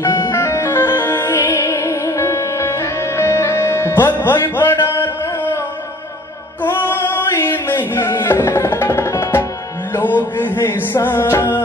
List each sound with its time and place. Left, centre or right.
0.0 s music: left
6.6 s music: left
9.9 s music: left